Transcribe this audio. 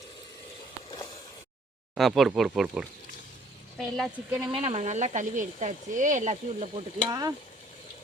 ஆ, போடு போடு போடு போடு. இப்போ எல்லா சிக்கனுமே நம்ம நல்லா கழுவி எடுத்தாச்சு. எல்லாத்தையும் உள்ளே போட்டுக்கலாம்.